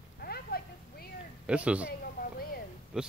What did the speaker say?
I have like this weird thing on my lens. This